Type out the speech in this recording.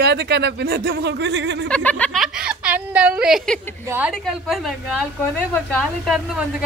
ಅದು ಕನಪಿನದ್ದು ಮಗುಲಿಗೆ. ಅಂದವೇ. ಗಾಡಿ ಕಲ್ಪನ ಗಾಲ್ ಕೊನೆ ಕಾಲು ಟರ್ನ್ ಒಂದು.